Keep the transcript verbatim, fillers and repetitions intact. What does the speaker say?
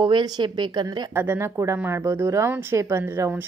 Vowel shape ಬೇಕಂದರೆ ಅದನ್ನು ಕೂಡ ಮಾಡ್ಬೋದು, ರೌಂಡ್ ಶೇಪ್ ಅಂದರೆ ರೌಂಡ್.